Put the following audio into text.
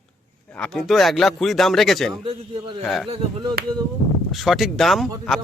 আপনি তো 1,20,000 দাম রেখেছেন। দাম রেখেছি, এবারে 1 লাখে হলেও দিয়ে দেবো। সঠিক দাম। সঠিক।